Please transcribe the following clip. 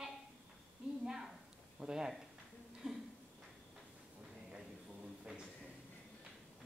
Me now. What the heck? What the heck? Beautiful moon face.